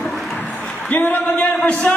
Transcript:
Give it up again for Sam.